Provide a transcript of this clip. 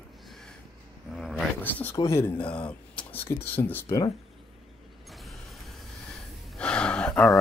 All right, let's just go ahead and let's get this in the spinner. All